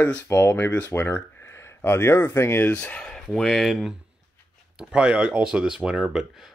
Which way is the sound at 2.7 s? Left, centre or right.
Centre.